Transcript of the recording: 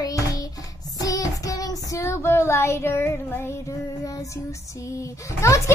See, it's getting super lighter and lighter as you see. Now it's getting